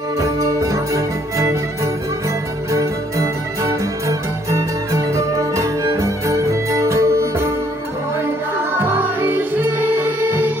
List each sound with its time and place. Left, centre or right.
0.2 s music: right
2.7 s music: right
8.7 s music: right